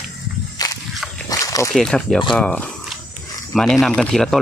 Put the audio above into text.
โอเคครับเดี๋ยวก็ มาแนะนำกันทีละต้น